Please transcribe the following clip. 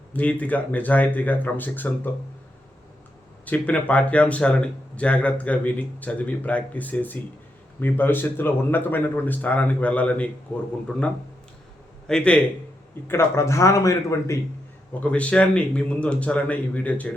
నీతిగా, నిజాయితీగా, క్రమశిక్షణతో చెప్పిన పాఠ్యాంశాలని జాగ్రత్తగా విని, చదివి, ప్రాక్టీస్ చేసి మీ భవిష్యత్తులో ఉన్నతమైనటువంటి స్థానానికి వెళ్ళాలని కోరుకుంటున్నాం. అయితే ఇక్కడ ప్రధానమైనటువంటి ఒక విషయాన్ని మీ ముందు ఉంచాలని ఈ వీడియో చేయడం.